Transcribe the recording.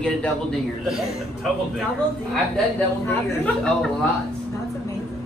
Get a double dinger today. Double dinger. Double dinger. I've done double dingers. Oh, lots. That's amazing.